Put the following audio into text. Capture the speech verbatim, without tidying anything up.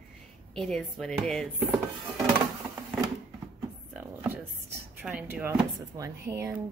It is what it is. So we'll just try and do all this with one hand.